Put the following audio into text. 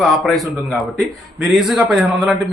ఆ ప్రైస్ ఉంటుంది కాబట్టి మీరు ఈజీగా 1500 అంటే.